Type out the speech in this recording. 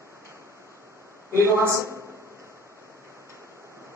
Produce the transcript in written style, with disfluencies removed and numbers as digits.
¿Qué lo hace?